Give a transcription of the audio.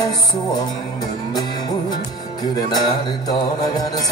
수 없는 눈물 그대 나를 떠나가는.